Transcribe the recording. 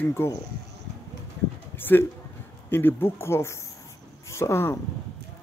God. He said in the book of Psalm.